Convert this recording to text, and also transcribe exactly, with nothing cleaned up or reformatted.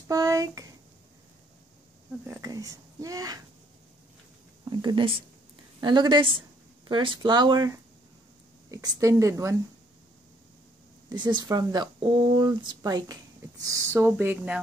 Spike. Look at that, guys. Yeah. My goodness. And look at this. First flower. Extended one. This is from the old spike. It's so big now.